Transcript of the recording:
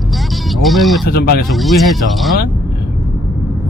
500m 전방에서 우회전.